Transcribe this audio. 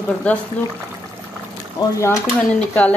ज़बरदस्त लुक। और यहाँ पे मैंने निकाला।